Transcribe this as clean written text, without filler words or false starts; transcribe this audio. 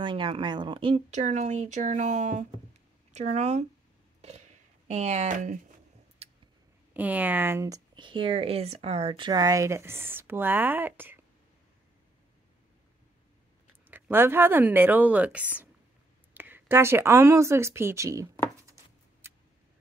Filling out my little ink journal. And here is our dried splat. Love how the middle looks. Gosh, it almost looks peachy.